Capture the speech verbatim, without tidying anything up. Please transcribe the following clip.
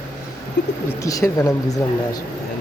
কিসের ফ্যান আমি বুঝলাম না আসলে।